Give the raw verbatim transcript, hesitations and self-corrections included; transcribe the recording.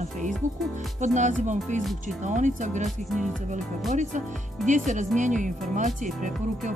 Na Facebooku pod nazivom Facebook čitaonica Gradske knjižnice Velika Gorica, gdje se razmjenjuju informacije i preporuke o